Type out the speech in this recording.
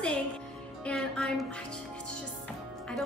And it's just, I don't